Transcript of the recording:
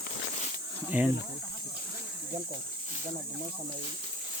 Ayan. Diyan ko. Diyan na duman sa may.